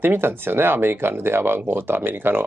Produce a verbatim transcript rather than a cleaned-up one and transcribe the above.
てみたんですよね。アメリカの電話番号とアメリカの。